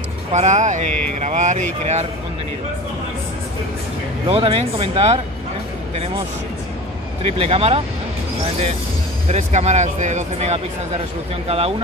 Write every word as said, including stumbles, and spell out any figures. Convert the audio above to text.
Para eh, grabar y crear contenido. Luego también comentar, ¿eh? Tenemos triple cámara, ¿eh? Tres cámaras de doce megapíxeles de resolución cada una.